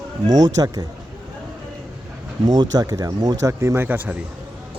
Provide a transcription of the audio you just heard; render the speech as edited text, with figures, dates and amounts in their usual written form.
মৌচাকে, মৌচাক, এটা মৌচাক নিমাই কাছারি।